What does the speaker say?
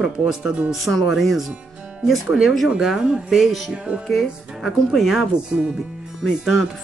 Proposta do San Lorenzo e escolheu jogar no Peixe porque acompanhava o clube. No entanto,